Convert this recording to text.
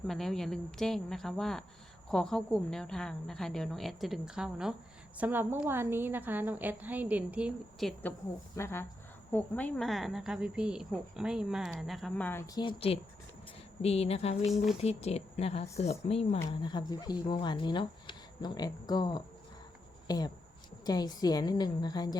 มาแล้วอย่าลืมแจ้งนะคะว่าขอเข้ากลุ่มแนวทางนะคะ เดี๋ยวน้องแอดจะดึงเข้าเนาะสำหรับเมื่อวานนี้นะคะน้องแอดให้เด่นที่ 7 กับ 6 นะคะ 6 ไม่มานะคะพี่ๆ6ไม่มานะคะ มาแค่ 7 ดีนะคะ วิ่งรูดที่ 7 นะคะ เกือบไม่มานะคะพี่ๆเมื่อวานนี้เนาะน้องแอดก็ แอบใจเสียนิดนึงนะคะ